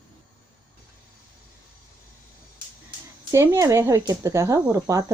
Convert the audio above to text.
சேமியா வேக வைக்கிறதுக்காக ஒரு பாத்திரம்.